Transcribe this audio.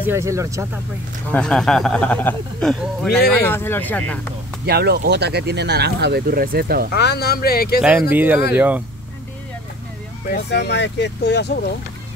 Iba a decir la horchata, pues. O la Ivana va a hacer la horchata. Diablo, otra que tiene naranja, ve tu receta. Ah, no, hombre, es que la envidia le dio. Envidia le dio. Pues sí. Es que esto ya sobró.